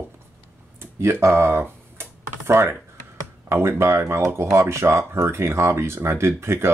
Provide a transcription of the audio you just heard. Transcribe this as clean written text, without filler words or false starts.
Yeah, Friday, I went by my local hobby shop, Hurricane Hobbies, and I did pick